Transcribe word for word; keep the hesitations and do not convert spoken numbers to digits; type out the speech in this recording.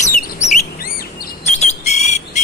(no speech)